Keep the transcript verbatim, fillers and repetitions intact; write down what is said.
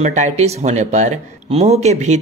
Dermatitis होने पर मुंह के भीतर।